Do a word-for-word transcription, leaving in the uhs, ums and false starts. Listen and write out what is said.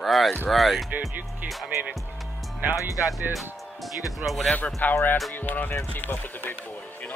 Right, right. Dude, you can keep, I mean, now you got this, you can throw whatever power adder you want on there and keep up with the big boys, you know?